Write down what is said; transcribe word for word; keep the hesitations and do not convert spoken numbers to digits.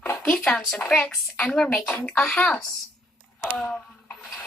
We found some bricks and we're making a house. Um.